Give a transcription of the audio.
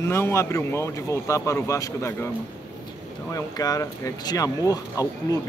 Não abriu mão de voltar para o Vasco da Gama. Então é um cara que tinha amor ao clube.